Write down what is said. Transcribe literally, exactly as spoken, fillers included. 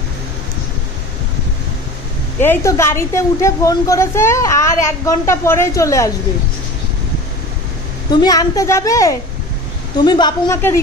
এই তো গাড়িতে উঠে ফোন করেছে, আর এক ঘন্টা পরেই চলে আসবে। তুমি আনতে যাবে? তুমি বাপু মাকে।